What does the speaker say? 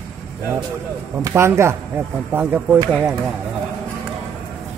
Pampanga. Ayan, Pampanga po ito. Ayan, ayan, ayan.